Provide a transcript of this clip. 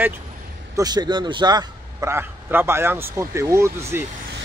Tô chegando já para trabalhar nos conteúdos e